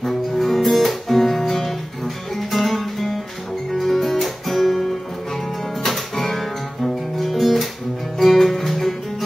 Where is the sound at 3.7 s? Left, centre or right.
Centre.